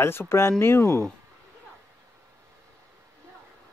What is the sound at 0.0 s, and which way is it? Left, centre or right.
Speech, left.